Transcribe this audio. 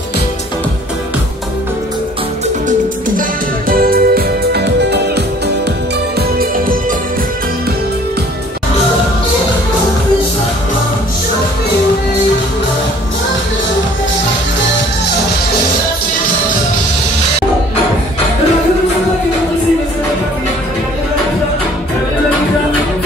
(no speech)